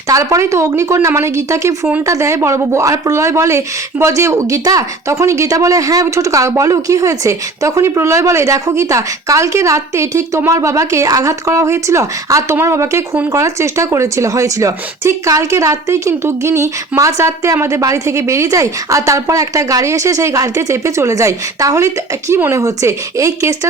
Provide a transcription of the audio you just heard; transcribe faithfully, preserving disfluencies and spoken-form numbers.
তারপরেই তো অগ্নিকন্যা মানে গীতাকে ফোনটা দেয় বড়বাবু, আর প্রলয় বলে যে গীতা, তখনই গীতা বলে হ্যাঁ ছোটকা বলো কি হয়েছে। তখনই প্রলয় বলে দেখো গীতা, কালকে রাতে ঠিক তোমার বাবাকে আঘাত করা হয়েছিল আর তোমার বাবাকে খুন করার চেষ্টা করেছিল হয়েছিল। ঠিক কালকে রাত্রেই কিন্তু গিনি মাঝ রাত্রে আমাদের বাড়ি থেকে বেরিয়ে যায় আর তারপর একটা গাড়ি এসে সেই গাড়িতে চেপে চলে যায়। তাহলে কি মনে হচ্ছে এই কেসটা?